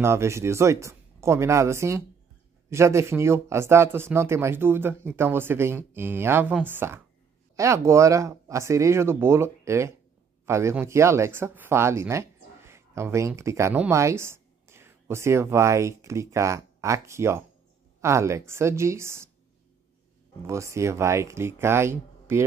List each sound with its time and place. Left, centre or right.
0.0 s speech: centre
20.4 s speech: centre